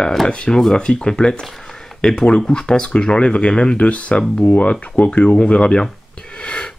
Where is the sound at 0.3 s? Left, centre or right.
Left.